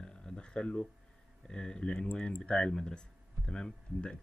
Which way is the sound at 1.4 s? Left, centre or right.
Centre.